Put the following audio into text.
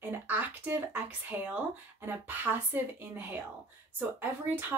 an active exhale and a passive inhale. So every time